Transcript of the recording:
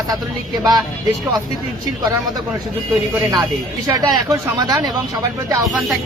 ছাত্রলীগকে বা দেশকে অস্থিতিশীল করার মতো কোনো সুযোগ তৈরি করে না দেয়। বিষয়টা এখন সমাধান এবং সবার প্রতি আহ্বান থাকবে।